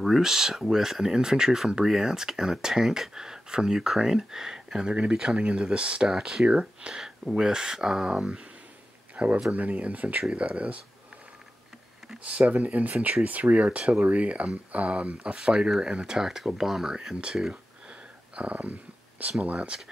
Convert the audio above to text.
Rus with an infantry from Briansk and a tank from Ukraine. And they're going to be coming into this stack here with however many infantry that is. 7 infantry, 3 artillery, a fighter, and a tactical bomber into Smolensk.